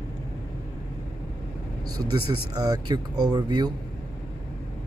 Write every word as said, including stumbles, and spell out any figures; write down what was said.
So this is a quick overview.